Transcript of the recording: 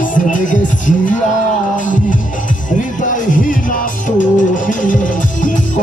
জেনে গেছি আমি হৃদয়হীনা তুমি।